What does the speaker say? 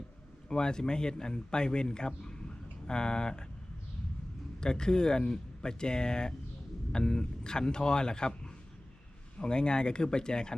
ว่าสิมาเฮ็ดอันป้ายเว้นครับ ก็คืออันประแจ อันขันท่อล่ะครับ เอาง่ายๆก็คือประแจขัน